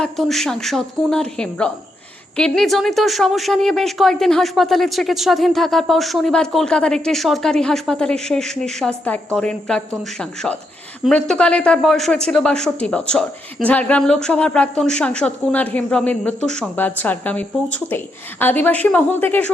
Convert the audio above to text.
প্রাক্তন সাংসদ কুনার হেমব্রম কিডনিজনিত সমস্যা নিয়ে বেশ কয়েকদিন হাসপাতালে চিকিৎসাধীন থাকার পর শনিবার কলকাতার একটি সরকারি হাসপাতালে শেষ নিঃশ্বাস ত্যাগ করেন প্রাক্তন সাংসদ। মৃত্যুকালে তার বয়স হয়েছিল 62 বছর। ঝাড়গ্রাম লোকসভার প্রাক্তন সাংসদ কুনার হেমব্রমের মৃত্যুর সংবাদ ঝাড়গ্রামে পৌঁছতেই আদিবাসী মহল থেকে।